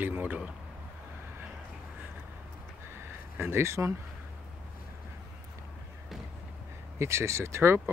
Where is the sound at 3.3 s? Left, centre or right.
Right.